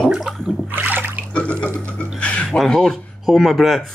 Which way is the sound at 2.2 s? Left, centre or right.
Left.